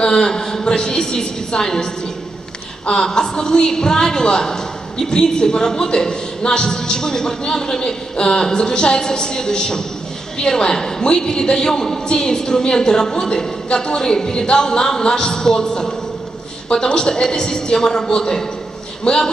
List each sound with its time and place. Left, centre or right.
0.0 s a woman's voice: left
2.9 s a woman's voice: left